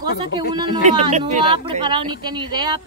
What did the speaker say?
Cosas que uno no ha preparado ni tiene idea.